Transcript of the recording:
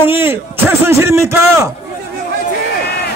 최순실입니까?